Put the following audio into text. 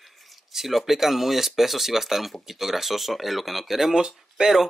Si lo aplican muy espeso, sí va a estar un poquito grasoso, es lo que no queremos, pero